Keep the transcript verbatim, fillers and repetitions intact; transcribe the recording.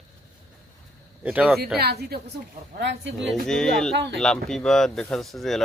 এটাও একটা। আজি দেখছো ভরভরা হয়েছে। এই যে লাম্পি বা দেখা যাচ্ছে যে।